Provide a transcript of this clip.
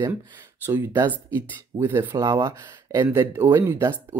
Them. So you dust it with a flour, and that when you dust